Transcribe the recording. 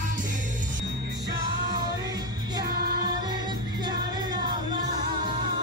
Shout it, shout it, shout it out loud.